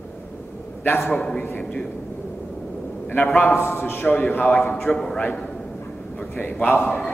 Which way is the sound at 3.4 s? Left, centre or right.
Left.